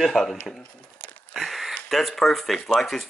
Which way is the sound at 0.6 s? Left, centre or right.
Left.